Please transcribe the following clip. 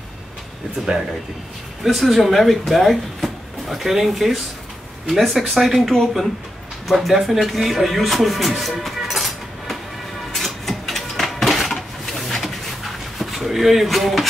It's a bag, I think. This is your Mavic bag, a carrying case. Less exciting to open, but definitely a useful piece. So here you go.